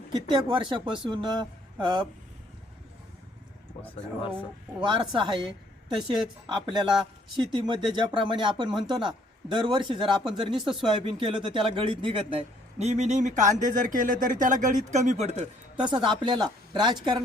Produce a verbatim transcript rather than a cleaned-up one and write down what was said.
कित्येक वर्षापासून अ, वारसा आहे. तसेच आपल्याला शेतीमध्ये ज्याप्रमाणे आपण म्हणतो ना, दरवर्षी जर आपण जर नुसतं सोयाबीन केलं तर त्याला गळीत निघत नाही. नेहमी नेहमी कांदे जर केले तरी त्याला गळीत कमी पडतं. तसंच आपल्याला राजकारण.